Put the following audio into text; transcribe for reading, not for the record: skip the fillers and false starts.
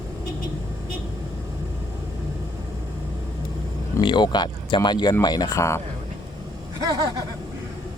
มีโอกาสจะมาเยือนใหม่นะครับ